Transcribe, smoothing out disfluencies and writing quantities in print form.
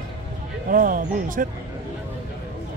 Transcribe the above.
하나, 둘, 셋.